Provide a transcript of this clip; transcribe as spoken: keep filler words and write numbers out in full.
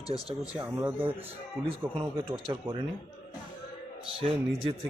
চেষ্টা করছি আমরা তো পুলিশ কখনো ওকে টর্চার করেনি, সে নিজে থেকে।